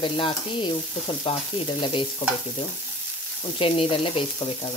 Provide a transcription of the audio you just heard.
ಬೆಲ್ಲ ಹಾಕಿ ಉಪ್ಪು ಸ್ವಲ್ಪ ಹಾಕಿ ಇದರಲ್ಲೇ ಬೇಯಿಸ್ಕೋಬೇಕಿದು. ಹುಣಸೆ ನೀರಲ್ಲೇ ಬೇಯಿಸ್ಕೋಬೇಕಾಗುತ್ತೆ.